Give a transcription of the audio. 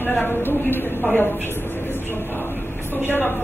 Cholera, był długi, ten pająk, wszystko sobie sprzątałam. Po prostu usiadłam.